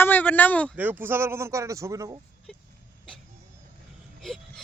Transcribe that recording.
নামো এবার, নামো। দেখো পুষাবের মতন করে একটা ছবি নেবো।